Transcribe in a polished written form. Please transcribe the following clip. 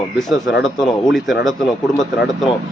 Business நடத்தணும், ஊழியத்தை நடத்தணும், குடும்பத்தை நடத்தணும்.